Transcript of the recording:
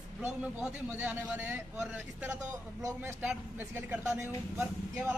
Blog में बहुत ही मजे आने वाले हैं और इस तरह तो ब्लॉग में स्टार्ट बेसिकली करता नहीं हूँ, पर ये वाला।